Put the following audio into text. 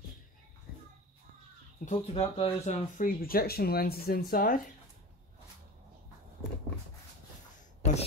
I talked about those three projection lenses inside. I'll